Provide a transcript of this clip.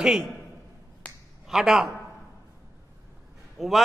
হাটাও।